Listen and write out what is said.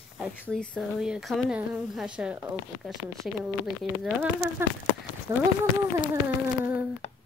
Actually, so yeah, coming down. I should, oh my gosh, I'm shaking a little bit here.